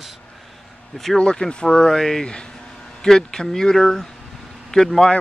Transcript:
If you're looking for a good commuter, good mileage.